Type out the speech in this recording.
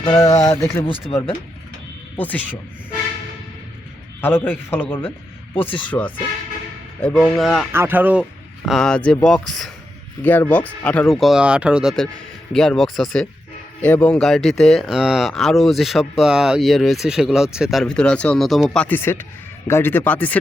আপনারা দেখলে বুঝতে পারবেন 2500, ভালো করে ফলো করবেন, 2500 আছে। এবং 18 যে box, gear box, 18 দাঁতের গিয়ার বক্স আছে। এবং গাড়িটিতে আরও যেসব ইয়ে রয়েছে সেগুলো হচ্ছে, তার ভিতরে আছে অন্যতম পাতি সেট। গাড়িটিতে পাতি সেট।